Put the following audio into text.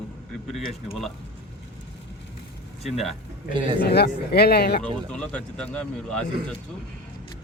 Drip irrigation ఇవ్వాల ఇచ్చిందా? ప్రభుత్వంలో ఖచ్చితంగా మీరు ఆశించవచ్చు.